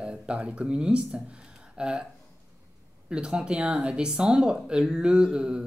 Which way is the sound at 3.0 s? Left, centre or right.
Centre.